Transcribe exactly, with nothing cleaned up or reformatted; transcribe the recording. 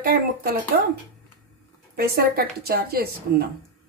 ముక్కలతో పెసరకట్టు చారు చేసుకుందాం.